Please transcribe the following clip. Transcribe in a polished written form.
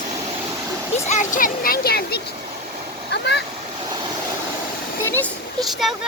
Biz erkenden geldik ama deniz hiç dalga.